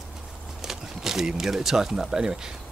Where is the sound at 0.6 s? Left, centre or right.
Centre.